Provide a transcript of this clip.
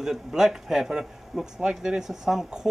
The black pepper looks like there is some